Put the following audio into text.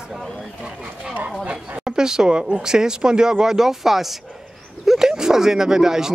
Uma pessoa, o que você respondeu agora do alface. Não tem o que fazer, na verdade.